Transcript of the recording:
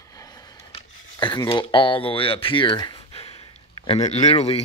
I can go all the way up here, and it literally